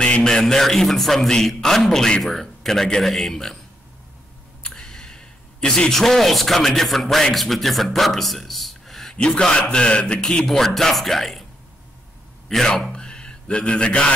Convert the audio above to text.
Amen there, even from the unbeliever? Can I get an amen? You see, trolls come in different ranks with different purposes. You've got the keyboard tough guy. You know, the guy.